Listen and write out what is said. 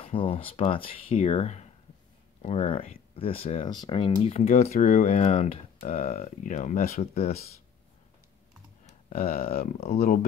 Little spots here where this is. I mean, you can go through and mess with this a little